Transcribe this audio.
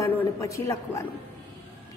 અને પછી લખવાનું.